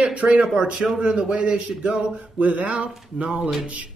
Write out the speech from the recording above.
Train up our children the way they should go without knowledge.